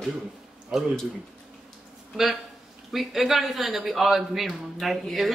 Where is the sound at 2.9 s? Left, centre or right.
Centre.